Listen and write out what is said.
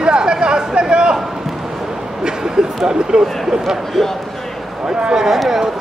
あいつは何をやろうと。